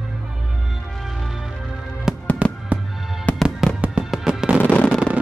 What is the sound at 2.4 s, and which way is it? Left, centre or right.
Fireworks, right.